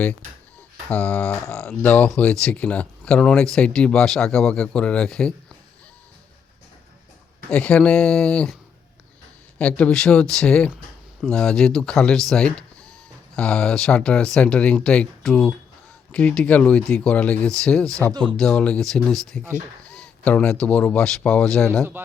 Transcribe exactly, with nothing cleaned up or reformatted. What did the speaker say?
দেওয়া হয়েছে কিনা, কারণ অনেক সাইডই বাঁশ আঁকা বাঁকা করে রাখে। এখানে একটা বিষয় হচ্ছে, যেহেতু খালের সাইড, শাটার সেন্টারিংটা একটু ক্রিটিক্যাল ওয়েতেই করা লেগেছে, সাপোর্ট দেওয়া লেগেছে নিচ থেকে, কারণ এত বড় বাঁশ পাওয়া যায় না।